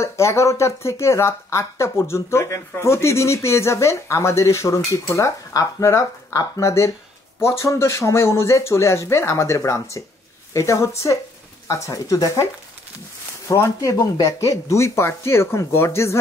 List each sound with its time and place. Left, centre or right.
0.0 s speech: left
13.5 s speech: left